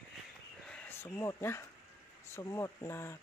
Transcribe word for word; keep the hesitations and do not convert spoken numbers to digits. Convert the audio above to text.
Số một nhá. Số một là.